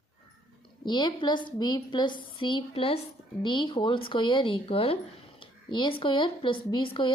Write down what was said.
A plus B plus C plus D whole square equal A square plus B square.